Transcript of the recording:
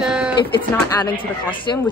If it's not adding to the costume, which